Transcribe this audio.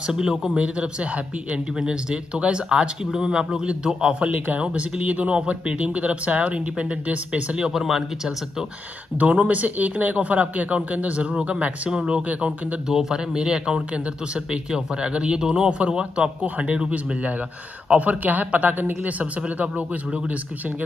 सभी लोगों को मेरी तरफ से happy independence day. तो गाइज आज की वीडियो में मैं आप लोगों के लिए दो ऑफर लेकर आया हूँ। बेसिकली ये दोनों ऑफर पेटीएम की तरफ से आया और independence day specially offer मान के चल सकते हो। दोनों में से एक ना एक ऑफर आपके अकाउंट के अंदर जरूर होगा। मैक्सिमम लोगों के अकाउंट के अंदर दो ऑफर है, मेरे अकाउंट के अंदर तो सिर्फ एक ही ऑफर है। अगर ये दोनों ऑफर हुआ तो आपको 100 रुपीज मिल जाएगा। ऑफर क्या है पता करने के लिए सबसे पहले तो आप लोगों को इस वीडियो को डिस्क्रिप्शन के